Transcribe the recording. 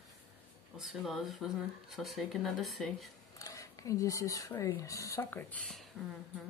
Os filósofos, né? Só sei que nada sei. Quem disse isso foi Sócrates. Uhum.